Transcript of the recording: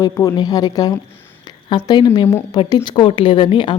వైపు నిహారిక అత్తయ్యను మేము పట్టించుకోవట్లేదని.